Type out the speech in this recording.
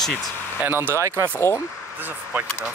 Ziet. En dan draai ik hem even om. Dat is een potje dan.